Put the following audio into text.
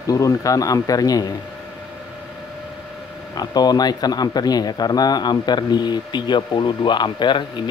Turunkan ampernya ya, atau naikkan ampernya ya, karena ampere di 32 ampere ini.